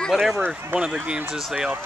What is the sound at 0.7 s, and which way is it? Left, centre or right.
Speech, right.